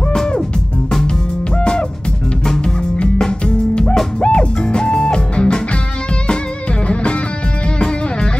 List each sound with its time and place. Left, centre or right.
0.1 s music: centre
1.6 s music: centre
6.9 s music: left